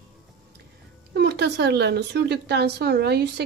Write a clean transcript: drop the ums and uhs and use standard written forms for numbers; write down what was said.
Yumurta sarılarını sürdükten sonra 180